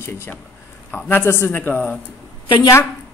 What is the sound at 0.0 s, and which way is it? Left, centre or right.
A man's voice, left.